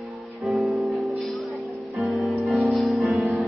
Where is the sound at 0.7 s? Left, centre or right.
Centre.